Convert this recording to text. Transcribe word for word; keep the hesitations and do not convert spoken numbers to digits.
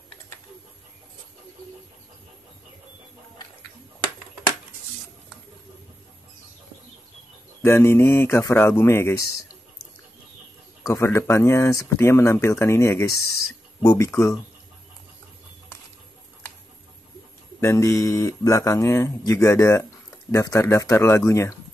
Dan ini cover albumnya ya guys. Cover depannya sepertinya menampilkan ini ya guys, Bobby Kool. Dan di belakangnya juga ada daftar-daftar lagunya.